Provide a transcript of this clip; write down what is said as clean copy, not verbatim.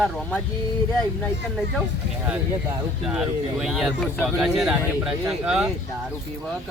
રોમાજી રે, એમના એકન લઈ જાઉં. દારૂ પીવો યાર, તું બગા છે રાતે પ્રસંગ. દારૂ પીવા.